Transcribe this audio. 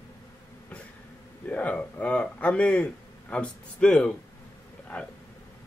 Yeah, I mean, I'm still,